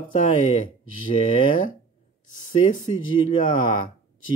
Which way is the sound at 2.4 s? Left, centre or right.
Left.